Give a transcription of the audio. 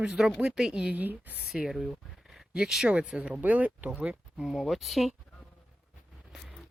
Зробити її сірою. Якщо ви це зробили, то ви молодці.